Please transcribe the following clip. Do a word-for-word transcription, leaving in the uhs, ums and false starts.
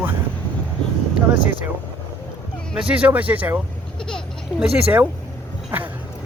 May sisiw? May sisiw, may sisiw? May sisiw?